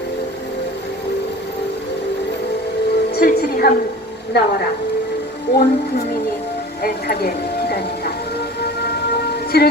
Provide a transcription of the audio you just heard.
칠칠이함 나와라. 온 국민이 애타게 기다린다.